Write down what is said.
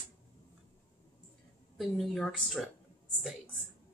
The New York strip steaks.